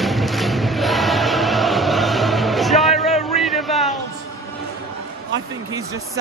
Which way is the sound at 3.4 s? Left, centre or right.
Centre.